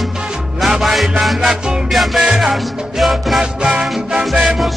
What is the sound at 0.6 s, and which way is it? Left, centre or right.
Music, centre.